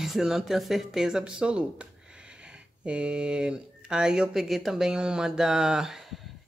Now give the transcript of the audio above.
Eu não tenho certeza absoluta. Aí eu peguei também uma da